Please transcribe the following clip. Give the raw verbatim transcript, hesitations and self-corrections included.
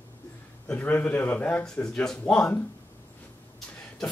The derivative of x is just one. To